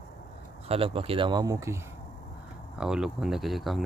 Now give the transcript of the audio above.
خلک پکې دمه هم وکړي او لږ غوندې کې چې کوم.